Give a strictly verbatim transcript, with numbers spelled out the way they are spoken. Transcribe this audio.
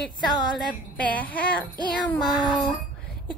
It's all about Elmo.